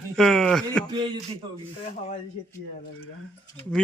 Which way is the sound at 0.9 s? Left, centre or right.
Centre.